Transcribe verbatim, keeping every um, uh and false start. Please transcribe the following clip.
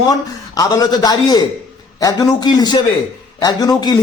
আদালতে দাঁড়িয়ে একজন উকিল হিসেবে, একজন উকিল।